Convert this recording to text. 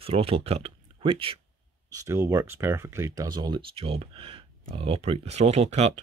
Throttle cut, which still works perfectly, does all its job. I'll operate the throttle cut.